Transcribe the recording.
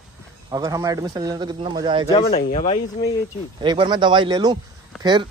अगर हम एडमिशन लें तो कितना मजा आएगा। जब नहीं है भाई इसमें ये चीज। एक बार मैं दवाई ले लूं फिर।